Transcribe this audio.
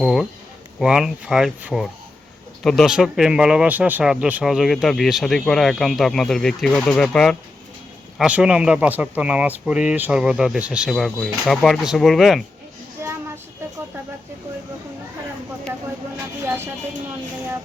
4154। তো দর্শক, প্রেম ভালোবাসা, সাহায্য সহযোগিতা, বিয়ে শাদী করা একান্ত আপনাদের ব্যক্তিগত ব্যাপার। আসুন আমরা পাঁচ ওয়াক্ত নামাজ পড়ি, সর্বদা দেশের সেবা করি। তারপর আর কিছু বলবেন? যে আমার সাথে কথাবার্তা কইব, কোনো খারাপ কথা কইব না, বিয়ার সাথে মন দেয়া।